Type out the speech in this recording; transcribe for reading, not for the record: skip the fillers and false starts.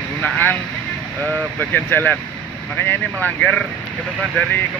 Penggunaan bagian jalan. Makanya ini melanggar ketentuan dari.